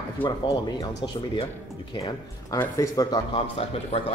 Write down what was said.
If you want to follow me on social media, you can. I'm at facebook.com/magicarthur.